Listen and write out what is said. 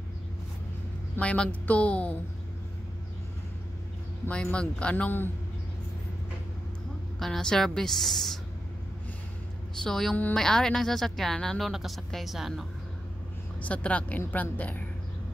May magto. May mag anong kana service. So yung may-ari ng sasakyan, nandun nakasakay sa ano, sa truck in front there.